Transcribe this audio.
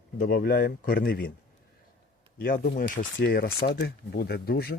Додаємо корневін. Я думаю, що з цієї розсади буде дуже.